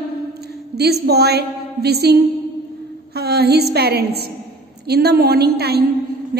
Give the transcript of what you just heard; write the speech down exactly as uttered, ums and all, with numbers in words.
This boy wishing uh, his parents in the morning time.